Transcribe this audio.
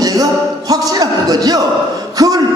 문제가 확실한 거죠. 그걸.